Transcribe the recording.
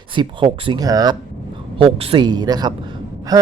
16 สิงหา 64 นะครับ